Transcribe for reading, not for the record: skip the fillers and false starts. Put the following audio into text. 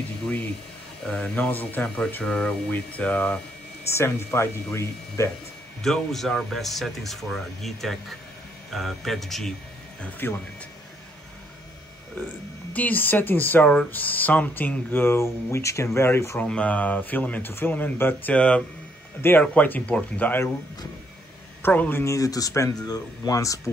Degree nozzle temperature with 75 degree bed. Those are best settings for a Geeetech PETG filament. These settings are something which can vary from filament to filament, but they are quite important. I probably needed to spend one spool.